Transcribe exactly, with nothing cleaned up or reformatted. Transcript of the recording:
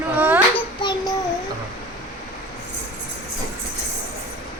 பண்ணு.